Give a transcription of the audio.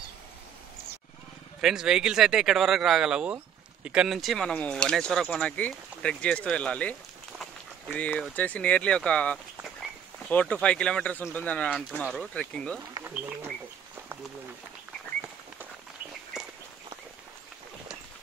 Friends, vehicles అయితే ఇక్కడ వరకు రాగలవు. ఇక్కడ నుంచి మనము వనేశ్వర కోనకి ట్రెక్ చేస్తూ వెళ్ళాలి. ఇది వచ్చేసి నియర్లీ ఒక 4 to 5 kilometers ఉంటుంది అని అంటున్నారు ట్రెక్కింగ్.